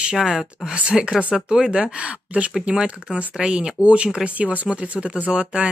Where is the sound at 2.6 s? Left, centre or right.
Centre.